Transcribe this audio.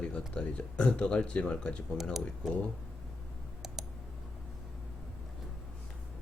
헛다리 더 갈지 말까지 고민하고 있고.